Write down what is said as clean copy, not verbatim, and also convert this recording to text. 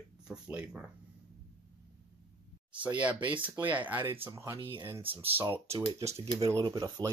For flavor. So yeah, basically I added some honey and some salt to it just to give it a little bit of flavor.